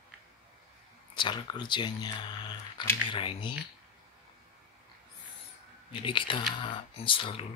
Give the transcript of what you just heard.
Cara kerjanya kamera ini, jadi kita install dulu.